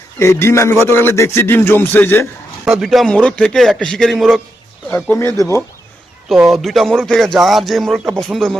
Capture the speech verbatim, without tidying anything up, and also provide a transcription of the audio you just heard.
এই ডিম আমি গতকালকে দেখছি ডিম জমছে। যে আমরা দুইটা মোরগ থেকে একটা শিকারি মোরগ কমিয়ে দেব। তো দুইটা মোরগ থেকে যার যে মোরগটা পছন্দ হয়।